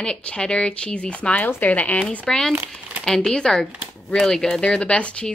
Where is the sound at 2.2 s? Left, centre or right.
Centre.